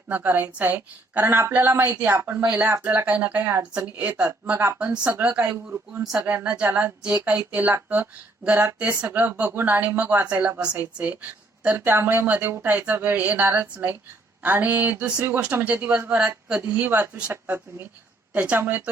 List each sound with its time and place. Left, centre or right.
0.1 s a woman's voice: right
4.5 s speech: right
4.8 s a woman's voice: centre
6.0 s speech: centre
6.2 s a woman's voice: right
18.3 s a woman's voice: right